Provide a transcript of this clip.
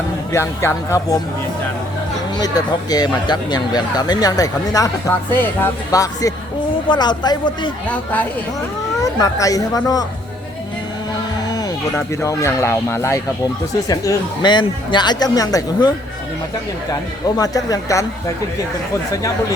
เวียงจันทน์ครับผม เวียงจันทน์ ไม่แต่เท่าแกมาจากเมียงเวียงจันทน์ในเมียงได้คำนี้นะ ปากเซ่ครับ ปากสิอู้พ่อเหล่าไต้บ่ติ ลาวไต มาไกลใช่ปะเนาะคุณอาพี่น้องเมียงลาวมาไล่ครับผม จะซื้อเสียงอื่น แมนอย่าไอ้จักเมียงได้ก็เฮ้อ อันนี้มาจากเวียงจันทน์ โอ้มาจากเวียงจันทน์ แต่จริงๆเป็นคนสัญญบุรี